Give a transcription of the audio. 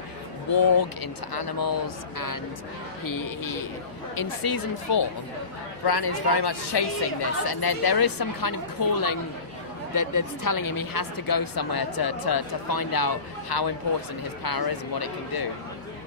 Warg into animals, and he in season 4, Bran is very much chasing this, and there is some kind of calling that's telling him he has to go somewhere to find out how important his power is and what it can do.